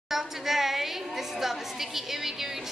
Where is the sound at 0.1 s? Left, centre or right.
Centre.